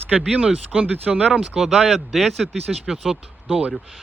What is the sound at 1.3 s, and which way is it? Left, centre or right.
Speech, right.